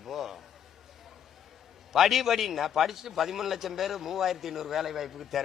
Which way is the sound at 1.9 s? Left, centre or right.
Centre.